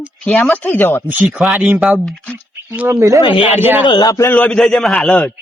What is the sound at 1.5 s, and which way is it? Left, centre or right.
Speech, right.